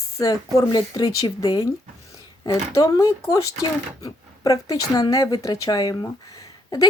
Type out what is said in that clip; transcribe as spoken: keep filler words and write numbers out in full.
Кормлять тричі в день, то ми коштів практично не витрачаємо.